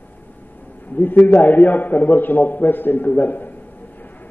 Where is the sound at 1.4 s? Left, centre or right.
Left.